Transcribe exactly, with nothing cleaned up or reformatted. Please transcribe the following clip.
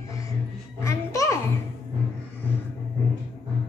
అంటే.